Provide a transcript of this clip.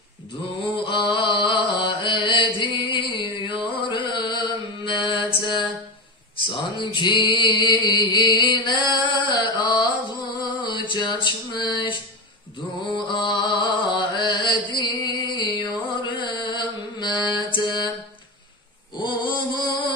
Dua ediyor ümmete, sanki yine avuç açmış. Dua ediyor ümmete.